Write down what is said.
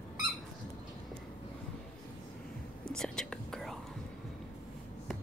Such a good girl.